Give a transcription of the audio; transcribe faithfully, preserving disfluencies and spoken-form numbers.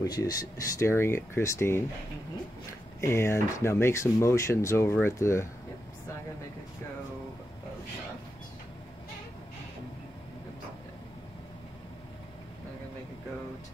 Which is staring at Christine. Mm-hmm. And now make some motions over at the... Yep, so I'm gonna make it go left. Oops. I'm gonna make it go to